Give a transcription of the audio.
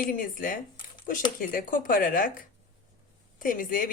Elinizle bu şekilde kopararak temizleyebilirsiniz.